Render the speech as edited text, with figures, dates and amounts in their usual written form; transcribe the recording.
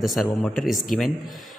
The servo motor is given.